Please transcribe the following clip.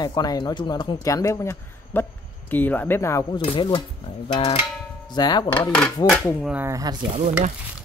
Con này nói chung là nó không kén bếp nhá, bất kỳ loại bếp nào cũng dùng hết luôn. Đấy, và giá của nó thì vô cùng là hạt rẻ luôn nhá.